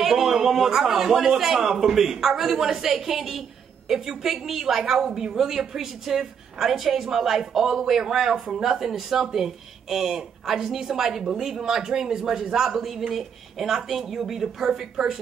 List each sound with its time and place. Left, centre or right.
0.0 s speech: centre
8.5 s speech: centre